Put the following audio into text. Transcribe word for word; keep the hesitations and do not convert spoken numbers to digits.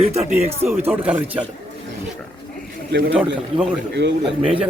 Three thirty X without colour ఇచ్చాడు. Without colour ఇవ్వకూడదు, అది మేజర్.